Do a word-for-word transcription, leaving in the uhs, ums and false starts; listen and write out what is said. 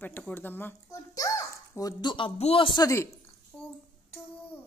పెట్టకూడదమ్మా. వద్దు, అబ్బు వస్తుంది.